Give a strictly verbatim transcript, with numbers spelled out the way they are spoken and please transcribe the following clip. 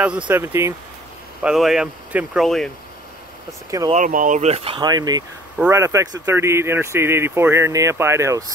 Seventeen. By the way, I'm Tim Crowley, and that's the Kendall Auto Mall over there behind me. We're right up exit thirty-eight, Interstate eighty-four here in Nampa, Idaho.